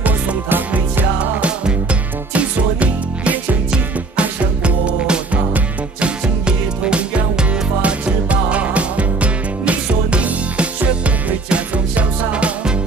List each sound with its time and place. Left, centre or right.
0.0 s music: right